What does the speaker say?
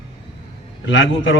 લાગુ કરવા.